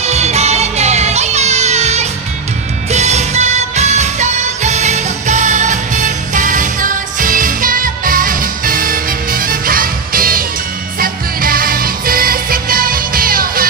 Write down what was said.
バイバイ。熊本よかとこ楽しかばハッピーサプライズ世界で。